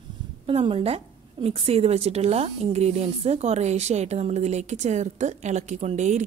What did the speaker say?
അപ്പോൾ നമ്മളുടെ മിക്സ് ചെയ്ത് വെച്ചിട്ടുള്ള ഇൻഗ്രീഡിയൻസ് കുറേശ്ശെയായിട്ട് നമ്മളിതിലേക്ക് ചേർത്ത് ഇളക്കിക്കൊണ്ടേയിരിക്കും.